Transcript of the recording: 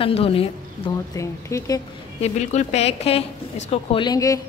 धोते हैं, ठीक है। ये बिल्कुल पैक है, इसको खोलेंगे।